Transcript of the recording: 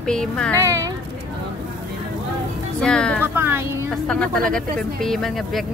Piman. Sumubo ka pa nga yun. Basta nga talaga ti pimpiman nga biyag.